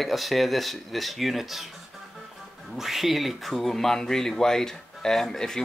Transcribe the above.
Like I say, this unit's really cool, man, really wide. If you